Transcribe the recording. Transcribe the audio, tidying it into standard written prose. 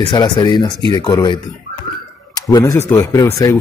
De Salas Arenas y de Corvetto. Bueno, eso es todo. Espero que les haya gustado.